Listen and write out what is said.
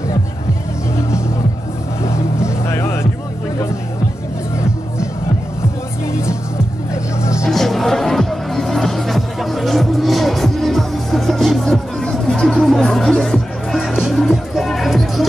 Ah, il y en a du monde pour une connerie.